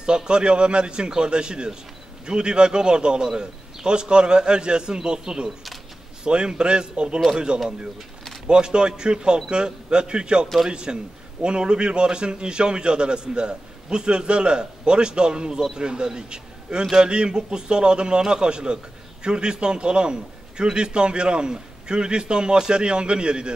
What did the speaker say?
Sakarya ve Meriç'in kardeşidir. Cudi ve Gabar dağları, Kaçkar ve Erciyes'in dostudur. Sayın Birêz Abdullah Öcalan diyor. Başta Kürt halkı ve Türkiye halkları için onurlu bir barışın inşa mücadelesinde bu sözlerle barış dalını uzatır önderlik. Önderliğin bu kutsal adımlarına karşılık Kürdistan talan, Kürdistan viran, Kürdistan mahşeri yangın yeridir.